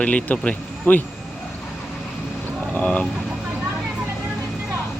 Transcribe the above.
Lito, pre. Uy.